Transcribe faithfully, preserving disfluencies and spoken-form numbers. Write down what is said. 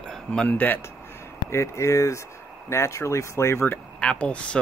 Mundet. It is naturally flavored apple soda.